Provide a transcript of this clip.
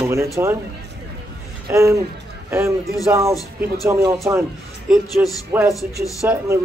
The wintertime. And these owls, people tell me all the time, it just, Wes, it just sat in the